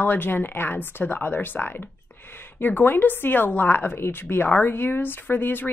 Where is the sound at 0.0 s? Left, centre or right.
Left.